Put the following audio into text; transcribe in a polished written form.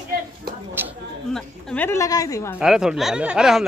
मेरे लगाई दी। अरे थोड़ी लगा ले। अरे हम।